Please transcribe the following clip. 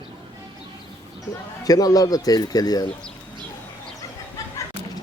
Kenarlar da tehlikeli yani.